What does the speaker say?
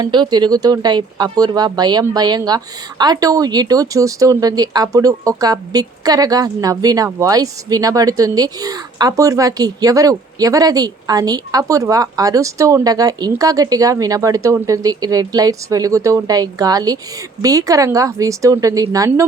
అంటూ తిరుగుతూ ఉంటాయి. అపూర్వ భయం భయంగా అటు ఇటు చూస్తూ ఉంటుంది. అప్పుడు ఒక బిక్కరగా నవ్విన వాయిస్ వినబడుతుంది అపూర్వకి. ఎవరు, ఎవరది అని అపూర్వ అరుస్తూ ఉండగా ఇంకా గట్టిగా వినబడుతూ ఉంటుంది. రెడ్ లైట్స్ వెలుగుతూ ఉంటాయి. గాలి భీకరంగా వీస్తూ ఉంటుంది. నన్ను.